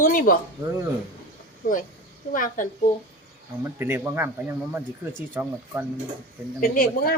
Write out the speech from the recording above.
นี่บ่ เออ ห่วยคือวางสันปู เอามันเป็นเลขว่างามก็ยังว่ามันสิคือ42งวดก่อนมันเป็น เป็นเลขบ่งาม